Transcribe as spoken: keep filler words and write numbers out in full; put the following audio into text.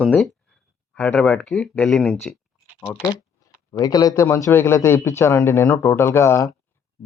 ఉంది హైదరాబాద్కి ఢిల్లీ నుంచి. ఓకే, వెహికల్ అయితే మంచి వెహికల్ అయితే ఇప్పించానండి నేను టోటల్గా.